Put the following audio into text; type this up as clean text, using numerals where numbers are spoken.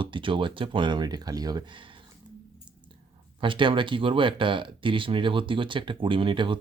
ভর্তি চৌবাচ্চা 15 মিনিটে খালি হবে। ফার্স্টে আমরা কি করব, একটা 30 মিনিটে ভর্তি করছি, একটা 20 মিনিটে ভর্তি।